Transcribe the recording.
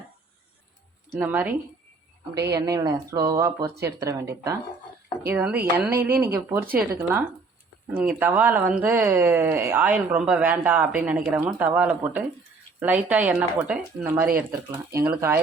இந்த மாதிரி அப்படியே எண்ணெயில் ஸ்லோவாக பொரித்து எடுத்துட வேண்டியது தான். இது வந்து எண்ணெயிலையும் நீங்கள் பொரித்து எடுக்கலாம். நீங்கள் தவாவில் வந்து ஆயில் ரொம்ப வேண்டாம் அப்படின்னு நினைக்கிறவங்க தவாவில் போட்டு லைட்டாக எண்ணெய் போட்டு இந்த மாதிரி எடுத்துருக்கலாம். எங்களுக்கு ஆயில்.